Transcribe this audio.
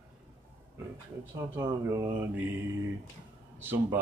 Sometimes you're gonna need somebody.